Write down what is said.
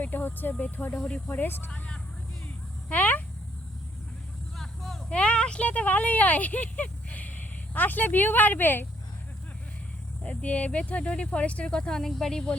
এটা হচ্ছে বেথুয়াডহরি ফরেস্ট। হ্যাঁ হ্যাঁ, আসলে তো ভালোই হয়, আসলে ভিউ বাড়বে। দিয়ে বেথুয়াডহরি ফরেস্টের কথা অনেকবারই।